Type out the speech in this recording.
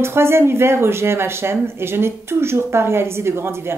Troisième hiver au GMHM et je n'ai toujours pas réalisé de grand hiver.